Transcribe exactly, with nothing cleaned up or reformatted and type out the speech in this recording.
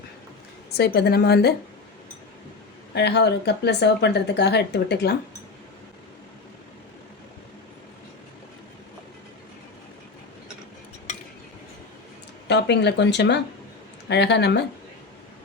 So இப்போ இதை நம்ம வந்து அழகாக ஒரு கப்பில் சர்வ் பண்ணுறதுக்காக எடுத்து விட்டுக்கலாம். டாப்பிங்கில் கொஞ்சமாக அழகாக நம்ம.